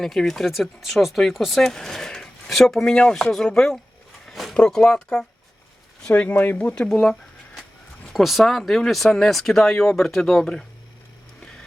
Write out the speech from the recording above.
Від 36-ї коси. Все поміняв, все зробив. Прокладка. Все як має бути була. Коса, дивлюся, не скидає оберти добре.